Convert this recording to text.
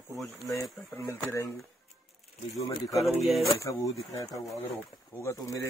रोज नए पैटर्न मिलते रहेंगे। ये जो मैं दिखा रहा हूँ ये वैसा वो दिखाया था, वो अगर होगा तो मेरे।